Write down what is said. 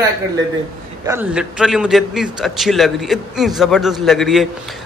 Try कर लेते हैं यार। लिटरली मुझे इतनी अच्छी लग रही है, इतनी ज़बरदस्त लग रही है।